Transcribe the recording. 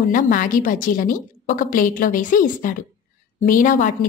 ఉన్న మ్యాగీ బజ్జీలని ఒక ప్లేట్లో వేసి ఇస్తాడు. మీనా వాటిని